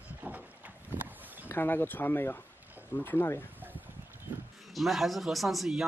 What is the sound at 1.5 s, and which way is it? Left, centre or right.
Speech, left.